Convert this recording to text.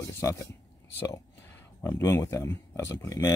Like it's nothing. So what I'm doing with them as I'm putting them